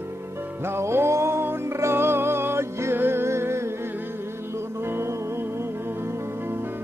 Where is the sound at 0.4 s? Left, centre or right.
Right.